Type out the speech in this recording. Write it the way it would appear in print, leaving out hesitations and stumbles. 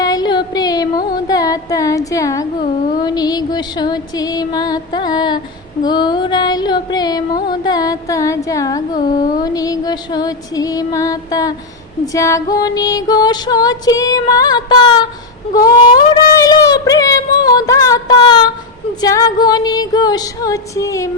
আইলো প্রেমদাতা জাগনি গো শচী মাতা, গৌরাইল প্রেমদাতা জাগনি গো শচী মাতা, জাগনি গো শচী মাতা, গৌরাইল প্রেমদাতা জাগনি গো শচী।